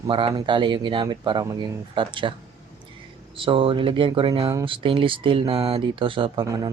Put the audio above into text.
Maraming tali yung ginamit para maging flat siya. So nilagyan ko rin ng stainless steel na dito sa pang ano.